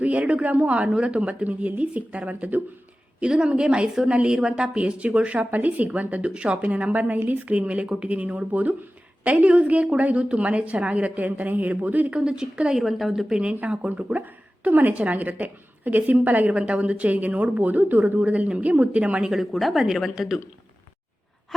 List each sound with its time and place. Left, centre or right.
0.0 s a woman's voice: right
3.2 s a woman's voice: right
4.8 s a woman's voice: right
5.5 s a woman's voice: right
7.5 s a woman's voice: right
12.1 s a woman's voice: right
12.7 s speech: centre
13.8 s a woman's voice: right
16.5 s a woman's voice: right
18.2 s a woman's voice: right
18.7 s a woman's voice: right
19.2 s a woman's voice: centre
19.5 s speech: centre